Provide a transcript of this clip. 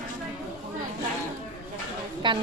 กัน